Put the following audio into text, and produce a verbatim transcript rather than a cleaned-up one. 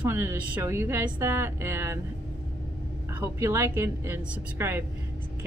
Wanted to show you guys that, and I hope you like it and subscribe.